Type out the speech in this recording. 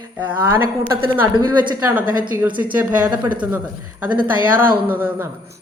ആനക്കൂട്ടത്തിന് നടുവിൽ വെച്ചിട്ടാണ് അദ്ദേഹം ചികിത്സിച്ച് ഭേദപ്പെടുത്തുന്നത്, അതിന് തയ്യാറാവുന്നത് എന്നാണ്.